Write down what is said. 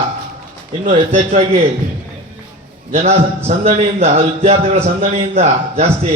ಇನ್ನೂ ಯಥೇಚ್ಛವಾಗಿ ಜನ ಸಂದಣಿಯಿಂದ, ವಿದ್ಯಾರ್ಥಿಗಳ ಸಂದಣಿಯಿಂದ ಜಾಸ್ತಿ.